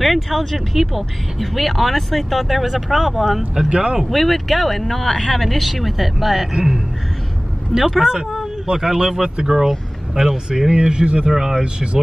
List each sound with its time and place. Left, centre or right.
0.0 s speech: centre
3.6 s speech: right
4.0 s speech: centre
6.5 s speech: centre
8.0 s speech: centre
10.7 s speech: right
11.2 s speech: centre